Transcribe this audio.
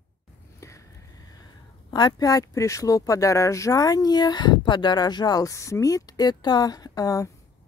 Опять пришло подорожание. Подорожал Смит. Это